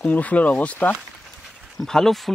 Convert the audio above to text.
কুমড়ো ফুলের অবস্থা, ভালো ফুল।